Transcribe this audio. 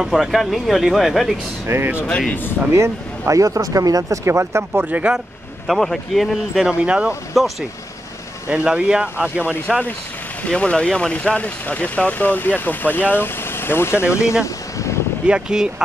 Por acá el niño, el hijo de Félix. Eso sí. También hay otros caminantes que faltan por llegar. Estamos aquí en el denominado 12, en la vía hacia Manizales. Digamos la vía Manizales, así ha estado todo el día acompañado de mucha neblina. Y aquí